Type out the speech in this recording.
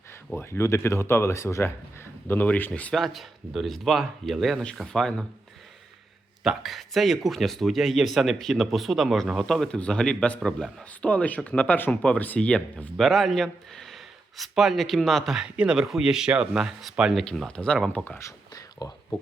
О, люди підготовилися вже до новорічних свят, до Різдва, ялиночка, файно. Так, це є кухня-студія, є вся необхідна посуда, можна готувати взагалі без проблем. Столичок, на першому поверсі є вбиральня, спальня кімната і наверху є ще одна спальня кімната. Зараз вам покажу. О, по